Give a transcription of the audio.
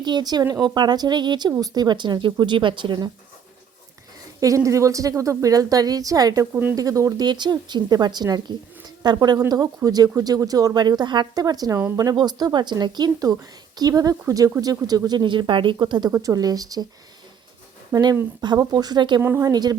গিয়েছে, মানে ও পাড়া ছেড়ে গিয়েছে, বুঝতেই পারছে না আর কি, খুঁজেই পাচ্ছিল না। এই জন্য দিদি বলছে এটা তো বিড়াল দাঁড়িয়েছে আর এটা কোন দিকে দৌড় দিয়েছে চিনতে পারছে না আর কি। তারপর এখন দেখো খুঁজে খুঁজে খুঁজে ওর বাড়ি কোথায় হাঁটতে পারছে না, মানে বসতেও পারছে না, কিন্তু কীভাবে খুঁজে খুঁজে খুঁজে খুঁজে নিজের বাড়ির কোথায় দেখো চলে এসছে। মানে ভাবো পশুরা কেমন হয় নিজের।